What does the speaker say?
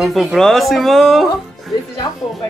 Vamos pro próximo. Esse já foi.